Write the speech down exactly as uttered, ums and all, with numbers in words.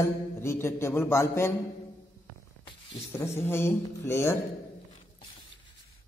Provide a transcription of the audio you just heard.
Retractable ball pen, इस तरह से है ये फ्लेयर।